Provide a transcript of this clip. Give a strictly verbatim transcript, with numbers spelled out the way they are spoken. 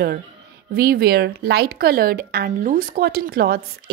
We wear light colored and loose cotton clothes.